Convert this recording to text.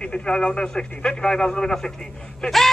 55,000 60, 55,000 60.